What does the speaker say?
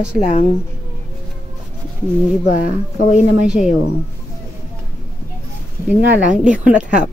Lang. Di ba? Kawaii naman siya yo. Yun nga lang, hindi ko natapos.